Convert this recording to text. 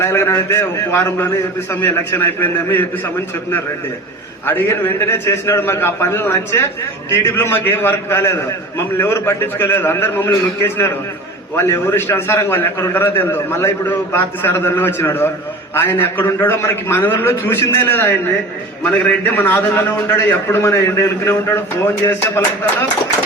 అడిగితే ఒక వారంలోనే ఏపీసమ్మ ఎలక్షన్ అయిపోయిందేమో ఏపీసమ్మని చెప్పినారు రెడ్డి. అడిగిన వెంటనే చేసినాడు. మాకు ఆ పనులు నచ్చే టీడీపీలో మాకు ఏం వర్క్ కాలేదు, మమ్మల్ని ఎవరు పట్టించుకోలేదు, అందరు మమ్మల్ని నొక్కేసినారు. వాళ్ళు ఎవరు ఇష్టానుసారంగా వాళ్ళు ఎక్కడ ఉంటారో తెలియదు. మళ్ళీ ఇప్పుడు భారతీ శారదన్న వచ్చినాడు, ఆయన ఎక్కడుంటాడో మనకి మన ఊర్లో చూసిందే లేదు ఆయన్ని. మనకి రెడ్డి మన ఆదంలోనే ఉంటాడు, ఎప్పుడు మన ఇంటి వెనుకనే ఉంటాడు, ఫోన్ చేస్తే పలుకుతాడు.